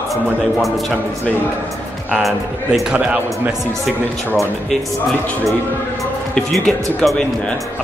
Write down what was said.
From when they won the Champions League, and they cut it out with Messi's signature on. It's literally, if you get to go in there, I